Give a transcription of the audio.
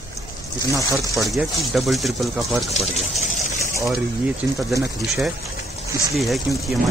इतना फ़र्क पड़ गया कि डबल ट्रिपल का फ़र्क पड़ गया। और ये चिंताजनक विषय इसलिए है क्योंकि हमारे।